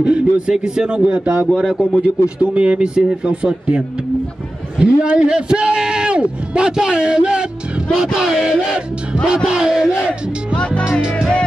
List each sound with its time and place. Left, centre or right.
0.0 s a man's voice: centre
1.5 s speech: centre
2.0 s a man's voice: right